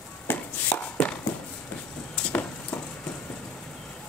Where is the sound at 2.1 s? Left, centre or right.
Centre.